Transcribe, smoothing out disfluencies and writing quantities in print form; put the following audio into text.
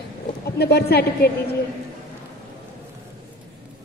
अपना birth certificate दीजिए।